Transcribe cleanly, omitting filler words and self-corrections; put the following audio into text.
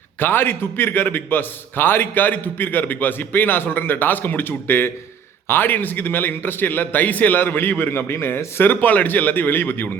காரி துப்பியிருக்காரு big pass, காரி காரி துப்பியிருக்காரு பிக் பாஸ். இப்பயும் நான் சொல்றேன், இந்த டாஸ்க்கை முடிச்சு விட்டு ஆடியன்ஸுக்கு இது மேலே இன்ட்ரெஸ்டே இல்லை, தயவுசெய்து எல்லாரும் வெளியே போயிருங்க அப்படின்னு செருப்பால் அடிச்சு எல்லாத்தையும் வெளியே பத்தி விடுங்க.